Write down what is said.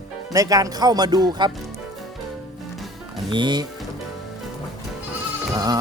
ในการเข้ามาดูครับ อันนี้